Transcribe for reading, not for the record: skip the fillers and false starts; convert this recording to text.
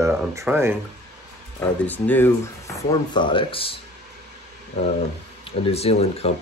I'm trying these new Formthotics, a New Zealand